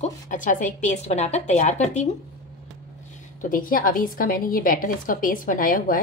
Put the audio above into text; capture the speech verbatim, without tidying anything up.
अच्छा सा एक पेस्ट बनाकर तैयार करती हूँ। तो देखिए अभी इसका मैंने ये बैटर, इसका पेस्ट बनाया हुआ है।